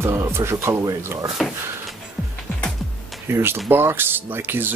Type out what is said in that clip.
The official colorways are. Here's the box, Nike.